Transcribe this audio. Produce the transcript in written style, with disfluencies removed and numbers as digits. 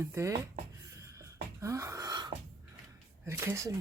네, 이렇게 했습니다.